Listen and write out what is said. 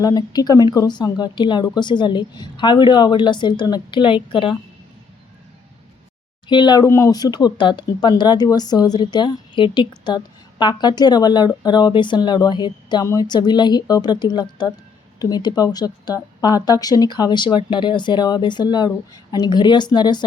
मला नक्की कमेंट करून सांगा की लाडू कसे झाले. हा व्हिडिओ आवडला असेल तर नक्की लाईक करा. हे लाडू मौसूद होतात आणि 15 दिवस सहजरित्या हे टिकतात. पाकातले रवा बेसन लाडू आहेत, त्यामुळे चवीलाही अप्रतिम लागतात. तुम्ही ते पाहू शकता. पाहता क्षणी खावेसे वाटणारे असे रवा बेसन लाडू आणि घरी असणाऱ्या.